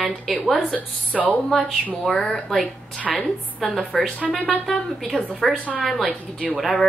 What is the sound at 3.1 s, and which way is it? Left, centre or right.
Speech, centre.